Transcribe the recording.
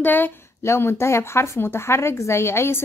لو منتهية بحرف متحرك زي أي.